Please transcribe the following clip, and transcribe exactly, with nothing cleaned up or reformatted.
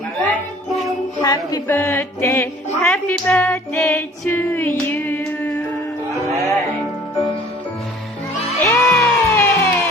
Happy birthday, Happy birthday to you. เย้.